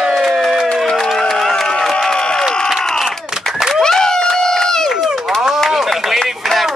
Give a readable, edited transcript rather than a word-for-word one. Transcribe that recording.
We've been waiting for that.